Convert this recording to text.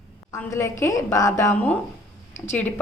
అందులోకి బాదాము, జీడిపప్పు.